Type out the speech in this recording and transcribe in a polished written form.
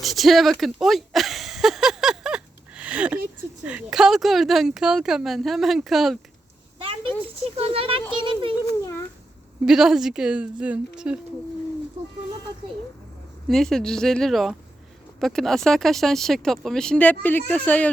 Çiçeğe bakın. Oy! Buket çiçeği. Kalk oradan, kalk hemen. Hemen kalk. Ben bir çiçek olarak gelebilirim ya. Birazcık ezdin. Tüh. Popona bakayım. Neyse, düzelir o. Bakın Asel kaç tane çiçek toplamış. Şimdi hep birlikte sayıyoruz.